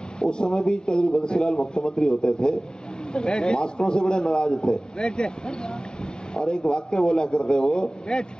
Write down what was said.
उस समय भी चौधरी बंसीलाल मुख्यमंत्री होते थे, मास्टरों से बड़े नाराज थे और एक वाक्य बोला करते वो।